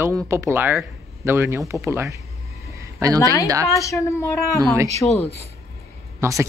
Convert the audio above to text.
Popular. Da União Popular. Mas não Lá tem data. Embaixo não morava um Schulz. Nossa,